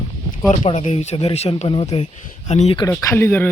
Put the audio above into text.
कोरफडा देवीचं दर्शन पण होतं आहे. आणि इकडं खाली जर.